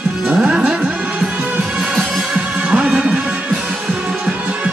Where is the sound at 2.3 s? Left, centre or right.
Centre.